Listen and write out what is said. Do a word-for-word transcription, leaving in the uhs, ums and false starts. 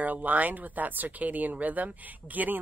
Aligned with that circadian rhythm, getting